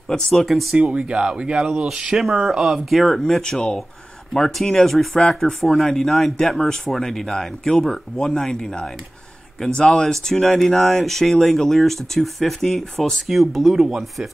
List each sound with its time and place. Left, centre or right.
0.3 s speech: centre
0.7 s speech: centre
3.2 s speech: centre